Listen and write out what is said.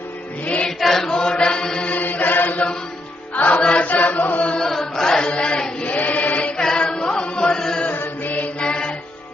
நீட்டல் முடங்கலும் அவசமும் பல ஏக்கமும் முந்தின.